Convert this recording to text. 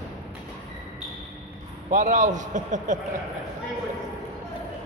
Пора уже.